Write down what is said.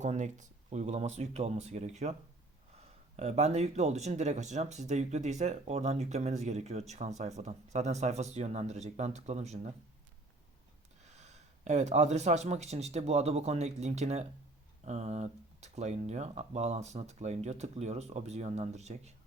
Connect uygulaması yüklü olması gerekiyor. Ben de yüklü olduğu için direkt açacağım. Sizde yüklü değilse oradan yüklemeniz gerekiyor çıkan sayfadan. Zaten sayfa sizi yönlendirecek. Ben tıkladım şimdi. Evet, adresi açmak için işte bu Adobe Connect linkine tıklayın diyor. Bağlantısına tıklayın diyor. Tıklıyoruz. O bizi yönlendirecek.